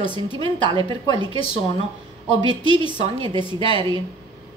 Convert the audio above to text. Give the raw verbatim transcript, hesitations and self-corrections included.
Sentimentale per quelli che sono obiettivi, sogni e desideri.